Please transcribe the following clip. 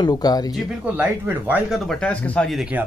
Look आ रही है। जी बिल्कुल, light weight while का दुपट्टा है इसके साथ, ये देखें आप।